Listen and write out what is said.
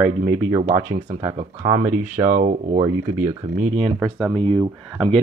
Maybe you're watching some type of comedy show, or you could be a comedian for some of you. I'm getting